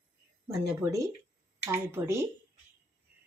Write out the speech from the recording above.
മഞ്ഞൾപ്പൊടി, കായപ്പൊടി.